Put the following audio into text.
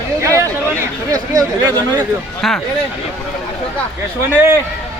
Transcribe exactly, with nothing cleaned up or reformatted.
हां. यशवने.